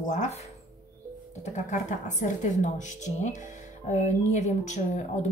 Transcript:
Buław. To taka karta asertywności. Nie wiem, czy od